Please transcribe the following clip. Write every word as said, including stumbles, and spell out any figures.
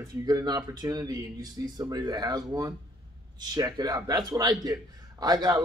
If you get an opportunity and you see somebody that has one, check it out. That's what I did. I got